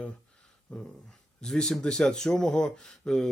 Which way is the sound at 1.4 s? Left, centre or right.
Centre.